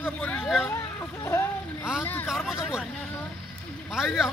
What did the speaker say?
পড়িস? হ্যাঁ, তুই কার মতো পড়িস? বাইরে।